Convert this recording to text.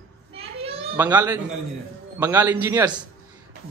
Bengal engineers.